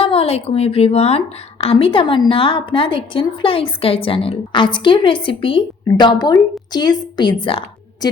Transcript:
আসসালামু আলাইকুম এভরিওয়ান, আমি তামান্না, আপনারা দেখছেন flying sky channel. আজকের recipe double cheese pizza.